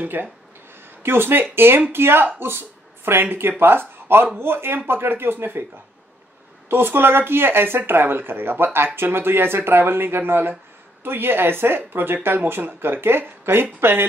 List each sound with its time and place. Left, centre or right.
0.0 s speech: right
6.7 s speech: right